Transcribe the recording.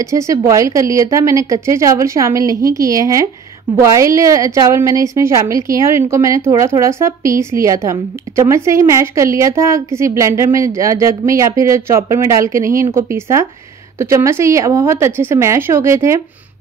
अच्छे से बॉईल कर लिया था। मैंने कच्चे चावल शामिल नहीं किए हैं, बॉयल चावल मैंने इसमें शामिल किए हैं और इनको मैंने थोड़ा थोड़ा सा पीस लिया था, चम्मच से ही मैश कर लिया था, किसी ब्लेंडर में, जग में या फिर चॉपर में डाल के नहीं इनको पीसा। तो चम्मच से ये बहुत अच्छे से मैश हो गए थे।